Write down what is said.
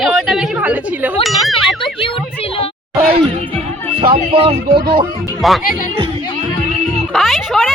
ওটা বেশি ভালো ছিল। ওর নাচটা এত কিউট ছিল। সাব্বাস গোগো। ভাই সরে।